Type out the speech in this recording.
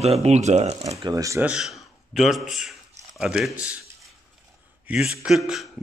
Burada arkadaşlar 4 adet 140.